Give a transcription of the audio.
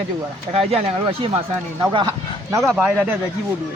ပြုတ်သွားတာ။တခါကြရင်လည်းငါတို့ကရှေ့မှာစမ်းနေနောက်ကဘာရတဲ့ပဲကြည့်ဖို့လို။